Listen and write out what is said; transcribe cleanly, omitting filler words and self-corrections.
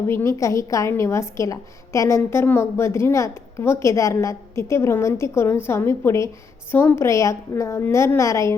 स्वामींनी काही काळ निवास केला. त्यानंतर मग बद्रीनाथ व केदारनाथ तिथे भ्रमंती करून स्वामी पुढे सोनप्रयाग, नरनारायण.